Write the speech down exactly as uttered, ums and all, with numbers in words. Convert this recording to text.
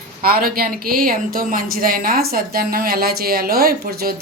ఆరోగ్యానికి ఎంతో మంచిదైన సద్దన్నం ఎలా చేయాలో ఇప్పుడు చూద్దాం.